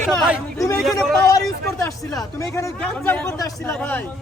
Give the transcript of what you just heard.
তুমি এখানে power use করতে আসছিলা, তুমি এখানে গ্যাঞ্জাম করতে আসছিলা ভাই।